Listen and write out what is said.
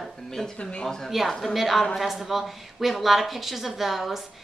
The Mid-Autumn. Yeah, the Mid-Autumn Festival. We have a lot of pictures of those.